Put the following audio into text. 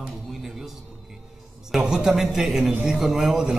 Muy nerviosos porque... Pero justamente en el disco nuevo de